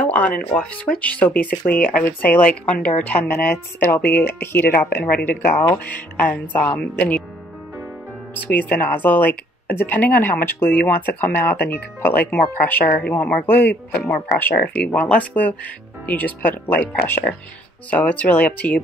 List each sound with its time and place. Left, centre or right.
0.0 s a sound: centre
0.5 s speech: centre
8.5 s speech: left